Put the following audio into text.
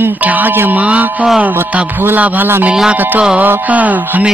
क्या गया माँ, वो भोला भाला मिलना का तो हमें।